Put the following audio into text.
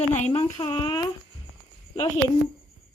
ตัวไหนมั่งคะ เราเห็น